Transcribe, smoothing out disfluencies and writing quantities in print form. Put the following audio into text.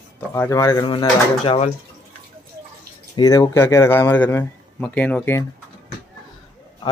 तो आज हमारे घर में बना राजमा चावल। ये देखो क्या क्या रखा है हमारे घर में, मकेन वकेन।